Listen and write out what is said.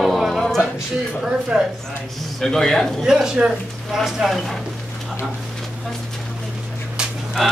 All right, sheet, perfect. Nice. Should I go again? Yeah, sure. Last time.